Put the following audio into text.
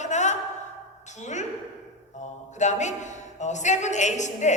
하나, 둘, 그 다음에 7, 8인데.